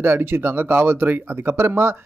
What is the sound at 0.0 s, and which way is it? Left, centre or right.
Speech, right.